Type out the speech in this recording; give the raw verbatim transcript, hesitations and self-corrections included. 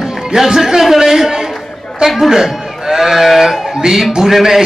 Jak řekne Willy, tak bude. Eh, my budeme.